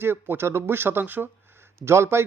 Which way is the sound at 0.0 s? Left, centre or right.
Right.